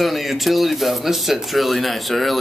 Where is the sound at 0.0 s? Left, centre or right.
Centre.